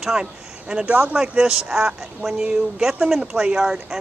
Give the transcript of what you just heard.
Time. And a dog like this, when you get them in the play yard and